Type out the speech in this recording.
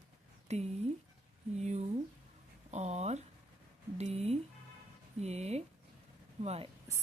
T U R D A Y.